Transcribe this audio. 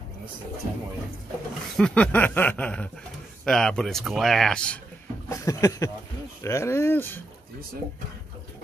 This is a 10 weight. Ah, but it's glass. That is. Decent.